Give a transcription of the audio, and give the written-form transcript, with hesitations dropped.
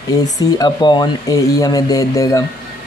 AC upon AE हमें दे देगा।